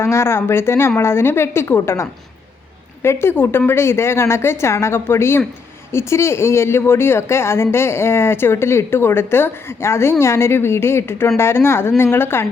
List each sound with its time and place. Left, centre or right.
0.0 s speech: left